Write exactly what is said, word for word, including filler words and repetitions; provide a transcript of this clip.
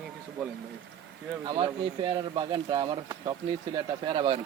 কিছু বলেন ভাই, কিভাবে আমার এই পেয়ারার বাগানটা আমার স্বপ্নই ছিল একটা পেয়ারা বাগান।